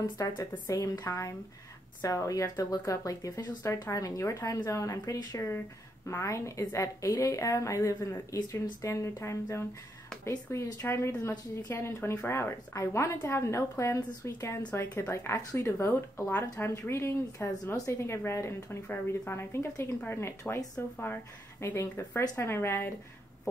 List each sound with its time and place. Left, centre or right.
0.2 s a woman's voice: left
11.7 s a woman's voice: left
15.8 s a woman's voice: left